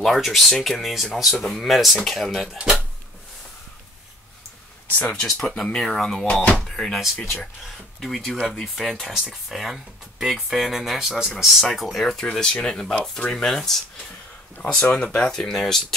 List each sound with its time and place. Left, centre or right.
0.0 s speech: centre
4.8 s speech: left
5.1 s speech: centre
13.3 s speech: centre
14.7 s speech: centre